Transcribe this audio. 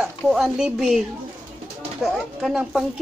Kuan libi. Kanang pang.